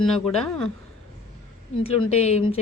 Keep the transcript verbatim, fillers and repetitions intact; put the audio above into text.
ఉన్నా కూడా ఇంట్లో ఉంటే ఏం.